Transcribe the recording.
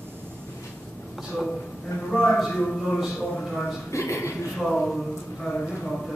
So in the rhymes, you'll notice oftentimes if you follow the pattern hip hop that.